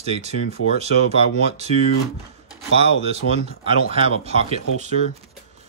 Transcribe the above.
Stay tuned for it. So if I want to file this one, I don't have a pocket holster.